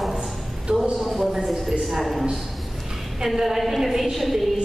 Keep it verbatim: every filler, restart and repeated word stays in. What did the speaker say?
Todos son formas de expresarnos. And that I think of each of these.